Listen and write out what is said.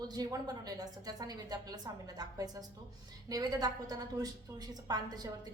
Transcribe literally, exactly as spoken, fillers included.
जेवण बनवलेलं असतं त्याचा नैवेद्य आपल्याला स्वामींना दाखवायचा असतो. नैवेद्य दाखवताना तुळशी तुळशीचं पान त्याच्यावरती.